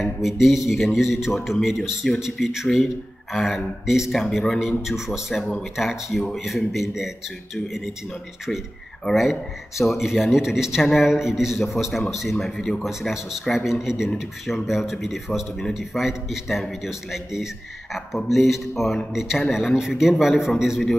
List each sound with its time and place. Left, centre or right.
0.0 s a man's voice: centre
9.1 s a man's voice: centre